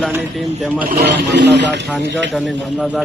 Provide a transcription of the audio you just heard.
જિલ્લાની ટીમ તેમજ મામલતદાર થાનગઢ અને મામલતદાર.